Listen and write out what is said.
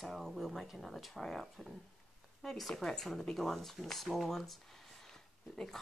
So I will make another tray up and maybe separate some of the bigger ones from the smaller ones. But they're